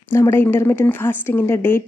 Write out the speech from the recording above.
നമ്മുടെ intermittent ഫാസ്റ്റിങ്ങിന്റെ day